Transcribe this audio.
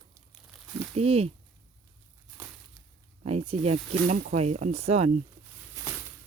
ตี ไปสิอยากกินนำข่อยอ่อนซ่อน